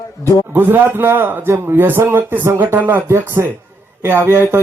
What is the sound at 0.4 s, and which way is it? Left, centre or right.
A man's voice, right.